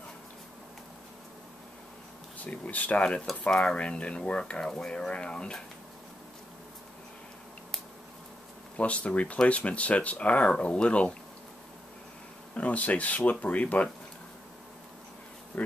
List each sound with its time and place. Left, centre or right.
2.3 s speech: left
3.4 s speech: centre
8.7 s speech: left
12.5 s speech: left
15.5 s speech: left